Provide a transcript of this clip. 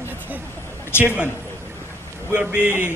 Achievement will be